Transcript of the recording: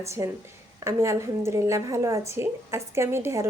আছেন। আমি আলহামদুলিল্লাহ ভালো আছি। আজকে আমি ঢেঁড়স।